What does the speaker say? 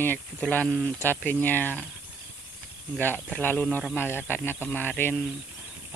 Kebetulan cabenya nggak terlalu normal ya, karena kemarin.